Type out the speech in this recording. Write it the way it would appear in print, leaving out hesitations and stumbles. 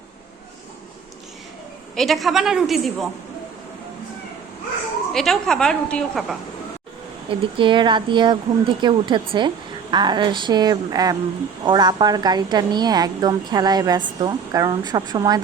এটা খাবা না রুটি দিব? এটাও খাবা, রুটিও খাবা। এদিকে রাদিয়া ঘুম থেকে উঠেছে আর সে ওর আপার গাড়িটা নিয়ে একদম খেলায় ব্যস্ত, কারণ সব সময়।